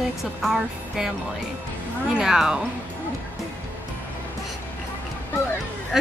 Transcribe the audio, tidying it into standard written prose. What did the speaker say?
Of our family. You know.